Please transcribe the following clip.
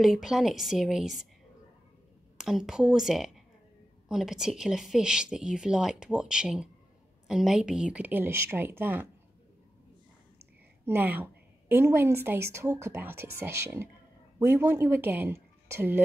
Blue Planet series and pause it on a particular fish that you've liked watching, and maybe you could illustrate that. Now, in Wednesday's Talk About It session, we want you again to look.